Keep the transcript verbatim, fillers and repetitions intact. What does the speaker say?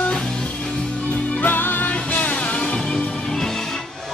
Right now.